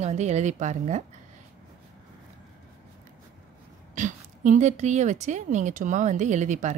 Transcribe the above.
வந்து எழுதி பாருங்கள். இந்த ட்ரீயை வச்சு நீங்கள் சும்மா வந்து எழுதி பாருங்கள்.